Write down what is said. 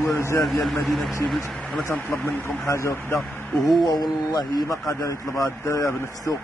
والرجال ديال مدينة تيبلت، أنا تنطلب منكم حاجة وحده، وهو والله ما قادر يطلبها الدري بنفسه.